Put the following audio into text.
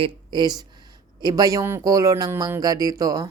Is iba yung color ng mangga dito, oh.